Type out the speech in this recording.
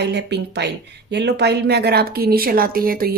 है pink pile. Yellow pile में अगर आपकी इनिशियल आती है तो।